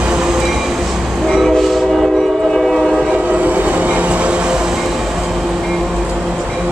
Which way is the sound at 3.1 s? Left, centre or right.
Right.